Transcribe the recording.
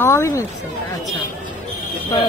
भी मिक्स होता है। अच्छा।